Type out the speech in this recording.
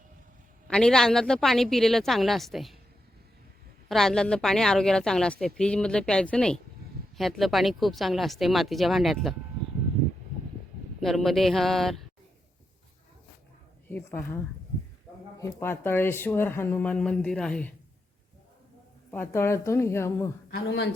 आणि रानातलं पाणी पिलेलं चांगलं असतंय. रानातलं पाणी आरोग्याला चांगलं असतंय. फ्रीजमधलं प्यायचं नाही, ह्यातलं पाणी खूप चांगलं असतंय, मातीच्या भांड्यातलं. नर्मदे हर. हे पहा, हे पाताळेश्वर हनुमान मंदिर आहे. पाताळातून ह्या हनुमान.